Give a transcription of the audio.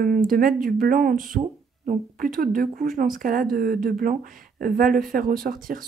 De mettre du blanc en dessous, donc plutôt deux couches dans ce cas-là de blanc, va le faire ressortir.